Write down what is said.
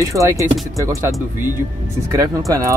Deixa o like aí se você tiver gostado do vídeo, se inscreve no canal.